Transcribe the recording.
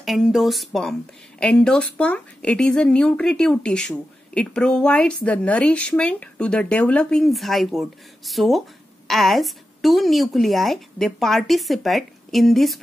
Endosperm. Endosperm, it is a nutritive tissue. It provides the nourishment to the developing zygote. So, as two nuclei, they participate in this.